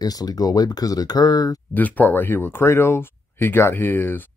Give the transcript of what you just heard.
Instantly go away because of the curves. This part right here with Kratos, he got his